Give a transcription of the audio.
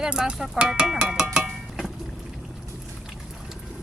এবার মাংস কড়াইতে নামা দেবো।